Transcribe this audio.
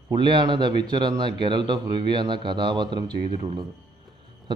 പുള്ളിയാണ് the Witcher എന്ന ഗെറൾട്ട് of റിവിയ എന്ന കഥാപാത്രം ചെയ്തിട്ടുള്ളത്.